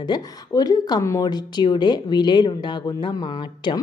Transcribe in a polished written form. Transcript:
ഒരു കമ്മോഡിറ്റിയുടെ വിലയിലുണ്ടാകുന്ന മാറ്റം.